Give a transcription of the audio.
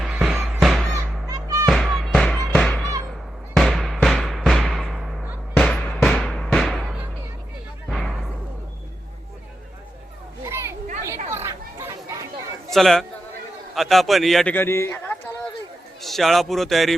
चला, आता आपण या ठिकाणी शाळा पूर्व तयारी.